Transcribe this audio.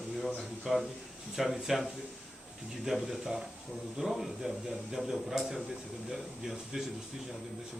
В районах лікарні, соціальні центри, то тоді де буде та охорона здоров'я, де буде операція робитися, де буде діагностичне дослідження, де буде.